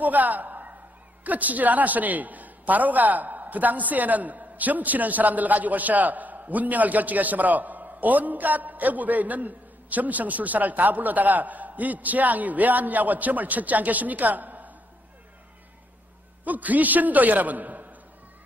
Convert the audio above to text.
가 끝이질 않았으니 바로가 그 당시에는 점치는 사람들 가지고서 운명을 결정했으므로 온갖 애굽에 있는 점성술사를 다 불러다가 이 재앙이 왜 왔냐고 점을 쳤지 않겠습니까? 그 귀신도 여러분.